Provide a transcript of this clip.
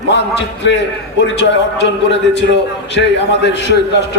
মানচিত্রে পরিচয় অর্জন করে দিয়েছিল সেই আমাদের শহীদ রাষ্ট্র।